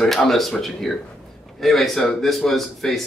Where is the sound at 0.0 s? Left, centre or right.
Centre.